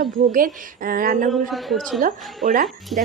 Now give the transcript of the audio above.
ভোগের রান্নাগুলো সব করছিল ওরা।